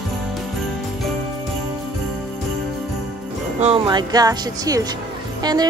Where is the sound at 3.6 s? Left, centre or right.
Centre.